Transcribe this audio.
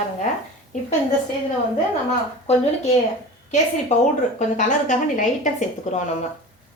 பாருங்க, இப்போ இந்த ஸ்டேஜில் வந்து நம்ம கொஞ்சோண்டு கேசரி பவுட்ரு கொஞ்சம் கலருக்காக நீ லைட்டாக சேர்த்துக்கிறோம் நம்ம.